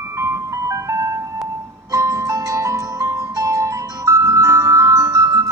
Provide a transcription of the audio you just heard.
(no speech)